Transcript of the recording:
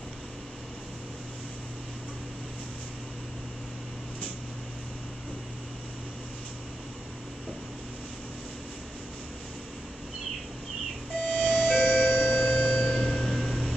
(no speech)